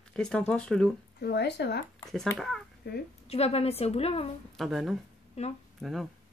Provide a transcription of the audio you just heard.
Qu'est-ce que t'en penses, Loulou? Ouais, ça va. C'est sympa. Tu vas pas mettre ça au boulot, maman? Ah bah non. Non. Non, non.